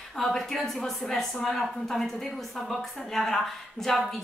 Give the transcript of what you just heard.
Per chi non si fosse perso mai un appuntamento Degustabox le avrà già viste.